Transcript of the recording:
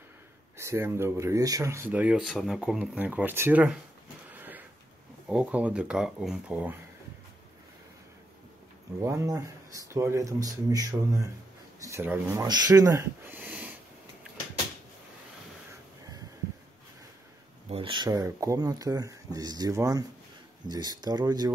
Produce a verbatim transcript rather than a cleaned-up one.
Всем добрый вечер. Сдается однокомнатная квартира около ДК УМПО. Ванна с туалетом совмещенная, стиральная машина. Большая комната, здесь диван, здесь второй диван.